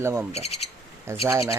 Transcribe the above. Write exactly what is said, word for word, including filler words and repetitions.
আমরা যায় না।